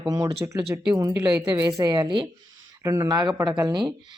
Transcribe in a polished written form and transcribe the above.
ఒక 3 చుట్లు చుట్టి ఉండిలో అయితే వేసేయాలి 2 నాగపడకల్ని.